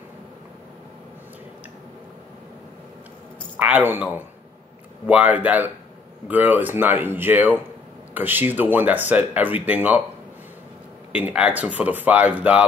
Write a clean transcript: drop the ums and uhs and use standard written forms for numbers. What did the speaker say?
I don't know why that girl is not in jail, because she's the one that set everything up in asking for the $5.